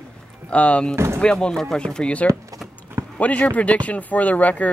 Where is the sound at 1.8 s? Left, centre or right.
Left.